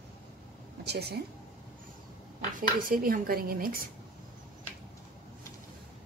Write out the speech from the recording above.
अच्छे से, और फिर इसे भी हम करेंगे मिक्स।